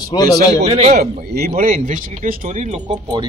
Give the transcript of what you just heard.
Specially କହୁଛି ପା, ଏଇଭଳିଆ ଇନଭେଷ୍ଟିଗେଟିଭ ଷ୍ଟୋରି ଲୋକ ପଢି।